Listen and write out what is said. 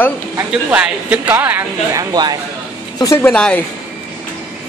Ăn trứng hoài, trứng có là ăn, ăn hoài. Xúc xích bên này.